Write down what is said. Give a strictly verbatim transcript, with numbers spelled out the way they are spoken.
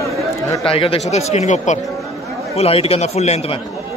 Tiger देख सकते हो स्क्रीन के ऊपर, फुल हाइट के अंदर, फुल लेंथ में।